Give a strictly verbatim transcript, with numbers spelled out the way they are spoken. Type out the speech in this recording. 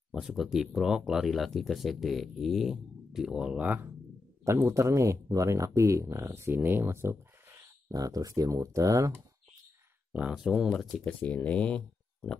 Masuk ke kiprok, lari lagi ke C D I, diolah, kan muter nih, ngeluarin api. Nah, sini masuk. Nah, terus dia muter, langsung mercik ke sini. Nah,